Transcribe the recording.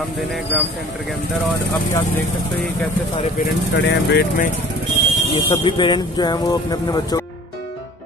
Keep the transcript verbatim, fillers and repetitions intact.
देने exam centre के अंदर। और अभी आप देख सकते हो ये कैसे सारे पेरेंट्स खड़े हैं वेट में। ये सभी पेरेंट्स जो हैं वो अपने अपने बच्चों।